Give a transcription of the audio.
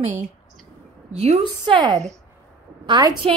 Me, you said I changed.